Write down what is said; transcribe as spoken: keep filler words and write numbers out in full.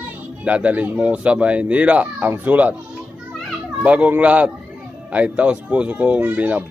Dadalhin mo sa Maynila ang sulat. Bagong lahat ay taos puso kong binab.